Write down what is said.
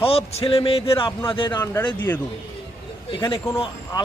সব ছেলে মেয়েদের আপনাদের আন্ডারে দিয়ে দেবো, এখানে কোনো।